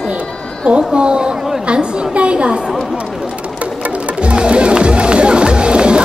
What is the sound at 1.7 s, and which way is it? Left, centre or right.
Speech, right.